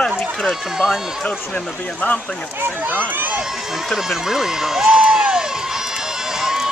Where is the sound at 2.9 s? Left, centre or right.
Right.